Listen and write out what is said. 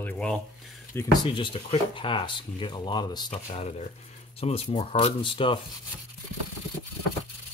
Really well. You can see just a quick pass can get a lot of the stuff out of there. Some of this more hardened stuff.